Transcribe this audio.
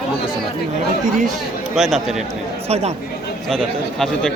বলতেছে না। 30। কয় দাঁতের আপনি? 6 দাঁত। 6 দাঁতের। খাসি তো।